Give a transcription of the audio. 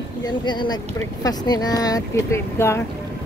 Diyan ka nag-breakfast ni na Tito Edgar.